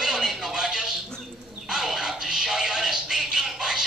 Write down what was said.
We don't need no badges. I don't have to show you any stinking badges.